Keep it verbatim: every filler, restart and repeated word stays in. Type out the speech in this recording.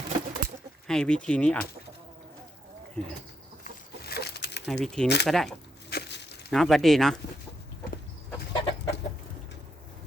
ให้วิธีนี้อ่ะ ให้วิธีนี้ก็ได้ เนาะบัดดี้เนาะ